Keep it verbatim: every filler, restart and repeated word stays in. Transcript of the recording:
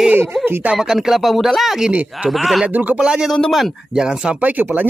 Kita makan kelapa muda lagi nih. Coba kita lihat dulu kepalanya teman-teman. Jangan sampai kepalanya.